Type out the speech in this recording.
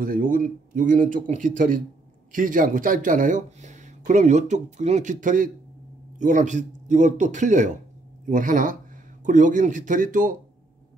보세요. 여기는 조금 깃털이 길지 않고 짧잖아요. 그럼 이쪽은 깃털이 이거랑 이거 또 틀려요. 이건 하나. 그리고 여기는 깃털이 또